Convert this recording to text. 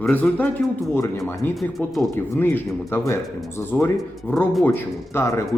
В результаті утворення магнітних потоків в нижньому та верхньому зазорі, в робочому та